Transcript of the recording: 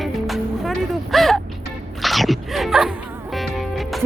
다리도.